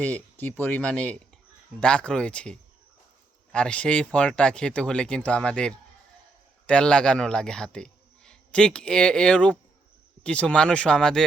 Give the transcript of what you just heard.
কি পরিমাণে দাগ রয়েছে। আর সেই ফলটা খেতে হলে কিন্তু আমাদের তেল লাগানো লাগে হাতে। ঠিক এরূপ কিছু মানুষও আমাদের।